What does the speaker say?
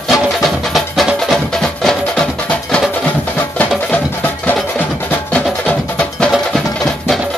(no speech)